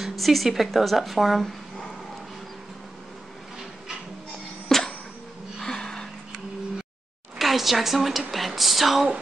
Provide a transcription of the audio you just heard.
Cece picked those up for him. Guys, Jaxon went to bed so